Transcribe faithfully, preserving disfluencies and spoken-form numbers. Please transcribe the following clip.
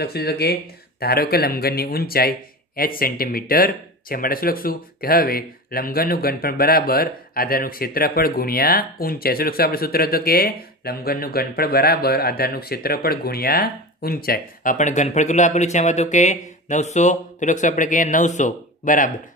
લખશું તો કે ધારો કે લંબઘનની ઊંચાઈ એચ સેન્ટીમીટર છે, માટે શું લખશું કે હવે લંબઘનનું ઘનફળ બરાબર આધારનું ક્ષેત્રફળ ગુણ્યા ઊંચાઈ. શું લખશું આપણે સૂત્ર? તો કે લંબઘનનું ઘનફળ બરાબર આધારનું ક્ષેત્રફળ ગુણ્યા ઊંચાઈ. આપણને ઘનફળ કેટલું આપેલું છે આમાં? તો કે નવસો. તો લખશું આપણે કે નવસો બરાબર.